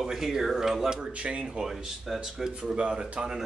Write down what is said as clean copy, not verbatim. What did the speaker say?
Over here, a lever chain hoist that's good for about 1.5 tons.